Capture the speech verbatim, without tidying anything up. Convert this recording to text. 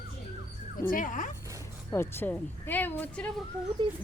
వచ్చాయా? వచ్చాను. ఏ, వచ్చినప్పుడు పువ్వు తీసి.